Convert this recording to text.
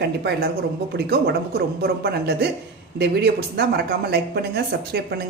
கண்டிப்பாக எல்லாருக்கும் ரொம்ப பிடிக்கும், உடம்புக்கு ரொம்ப ரொம்ப நல்லது. இந்த வீடியோ பிடிச்சிருந்தா மறக்காமல் லைக் பண்ணுங்கள், சப்ஸ்கிரைப் பண்ணுங்கள்.